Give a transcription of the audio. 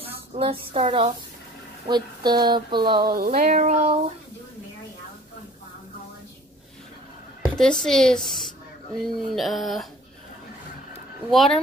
Let's start off with the Bolero. This is water.